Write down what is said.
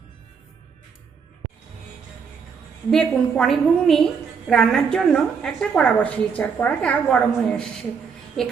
দেখুন, পনির ঘুগনি রান্নার জন্য একটা কড়া বসিয়েছি, আর কড়াটা গরম হয়ে এসছে।